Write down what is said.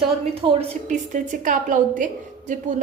त्यावर मी थोडेसे पिस्त्याचे काप लावते, जे पूर्ण.